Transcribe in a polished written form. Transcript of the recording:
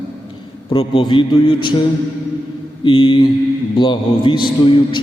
Проповідуючи і благовістуючи.